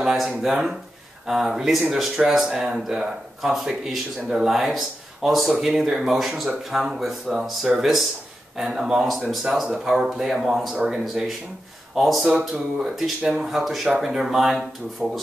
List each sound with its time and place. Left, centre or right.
0.0 s a sound: centre
0.4 s speech: centre
11.9 s speech: centre
13.4 s speech: centre